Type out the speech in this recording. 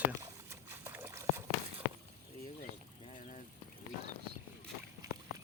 ইয়ে করো।